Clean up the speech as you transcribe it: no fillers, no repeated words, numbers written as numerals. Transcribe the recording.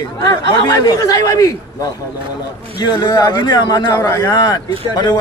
Ha, awak YB ke saya YB? La haula wala. Yalah, hari ni amanah rakyat. Pada.